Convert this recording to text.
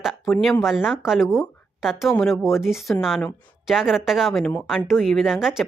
పుణ్యం వలన కలుగు తత్వమును బోధిస్తున్నాను, జాగ్రత్తగా వినుము అంటూ ఈ విధంగా.